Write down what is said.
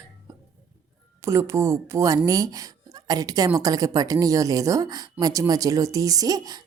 పులుపు, ఉప్పు అన్నీ అరటికాయ ముక్కలకి పట్టినయో లేదో మధ్య మధ్యలో తీసి.